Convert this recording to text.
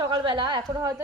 সকালবেলা, এখন হয়তো।